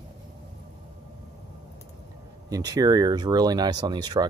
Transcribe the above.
The interior is really nice on these trucks.